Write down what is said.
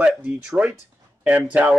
Detroit, M. Tower.